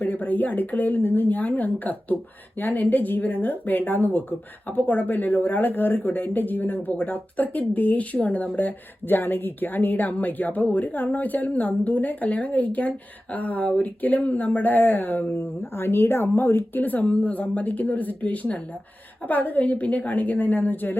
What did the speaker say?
പറയും, ഈ അടുക്കളയിൽ നിന്ന് ഞാൻ അങ്ങ് കത്തും, ഞാൻ എന്റെ ജീവൻ അങ്ങ് വേണ്ടാന്ന് വെക്കും, അപ്പോൾ കുഴപ്പമില്ലല്ലോ, ഒരാളെ കയറിക്കോട്ടെ, എന്റെ ജീവൻ അങ്ങ് പോകട്ടെ. അത്രയ്ക്ക് ദേഷ്യമാണ് നമ്മുടെ ജാനകിക്ക്, അനിയുടെ അമ്മയ്ക്ക്. അപ്പോൾ ഒരു കാരണവശാലും നന്ദുവിനെ കല്യാണം കഴിക്കാൻ ഒരിക്കലും നമ്മുടെ അനിയുടെ അമ്മ ഒരിക്കലും സമ്മതിക്കുന്ന ഒരു സിറ്റുവേഷൻ അല്ല. അപ്പോൾ അത് കഴിഞ്ഞ് പിന്നെ കാണിക്കുന്നത് എന്നാന്ന് വെച്ചാൽ,